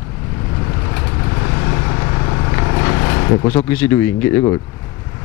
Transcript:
Aku rasa aku isi RM2 je kot.